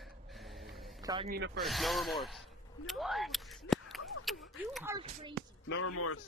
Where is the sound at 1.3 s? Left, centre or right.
Right.